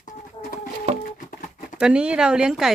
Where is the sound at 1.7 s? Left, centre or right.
Centre.